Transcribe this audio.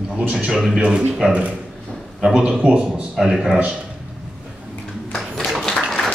Лучший черно-белый кадр. Работа «Космос» Алик Раша.